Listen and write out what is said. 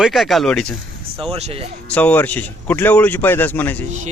होय, काय कालवडीचं? 1.25 वर्षाचे. 1.25 वर्षाची. कुठल्या ओळूची पैदास म्हणायची?